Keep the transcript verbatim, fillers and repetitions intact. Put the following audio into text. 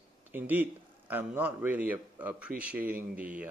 Indeed, I'm not really appreciating the.